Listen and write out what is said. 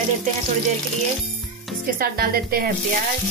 देते हैं थोड़ी देर के लिए। इसके साथ डाल देते हैं प्याज।